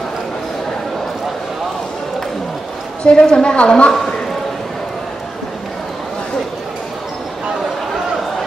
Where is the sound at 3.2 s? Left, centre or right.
Left.